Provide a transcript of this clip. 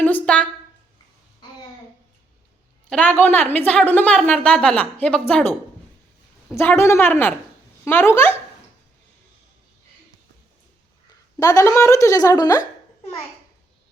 नुसता रागवणार. मी झाडून मारणार दादाला. हे बघ झाडू, झाडून मारणार. मारू का दादाला? मारू तुझ्या झाडू ना?